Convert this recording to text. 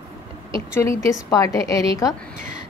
Actually this part है array का।